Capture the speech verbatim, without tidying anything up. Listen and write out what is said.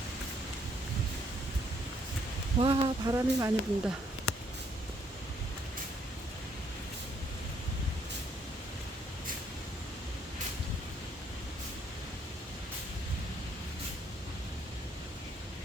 와, 바람이 많이 분다.